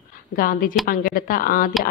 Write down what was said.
ഗാന്ധിജി പങ്കെടുത്ത ആദ്യ